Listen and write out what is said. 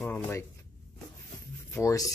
Like 4